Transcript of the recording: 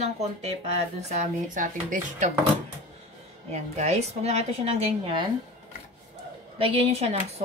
Ng konti para dun sa ating vegetable. Ayan guys, pag nakita siya ng ganyan, lagyan nyo siya ng salt.